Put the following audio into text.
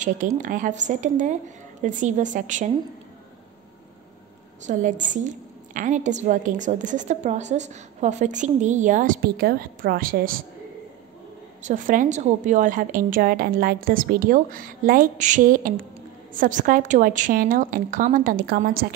Checking. I have set in the receiver section. So let's see, and it is working. So this is the process for fixing the ear speaker process. So friends, hope you all have enjoyed and liked this video. Like, share and subscribe to our channel and comment on the comment section.